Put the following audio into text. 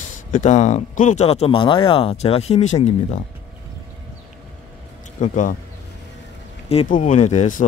일단 구독자가 좀 많아야 제가 힘이 생깁니다. 그러니까 이 부분에 대해서.